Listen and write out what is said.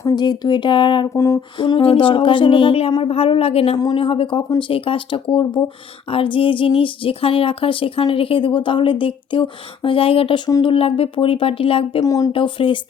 যেহেতু এটা আর কোনো কোনো জিনিস অগোছালো দরকার নেই। থাকলে আমার ভালো লাগে না, মনে হবে কখন সেই কাজটা করব। আর যে জিনিস যেখানে রাখার সেখানে রেখে দেবো, তাহলে দেখতেও জায়গাটা সুন্দর লাগবে, পরিপাটি লাগবে, মনটাও ফ্রেশ।